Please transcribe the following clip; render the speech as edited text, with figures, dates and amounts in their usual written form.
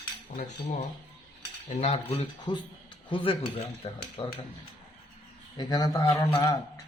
অনেক সময় এই নাটগুলি খুঁজে খুঁজে আনতে হয়, দরকার নেই। এখানে তো আরো নাট।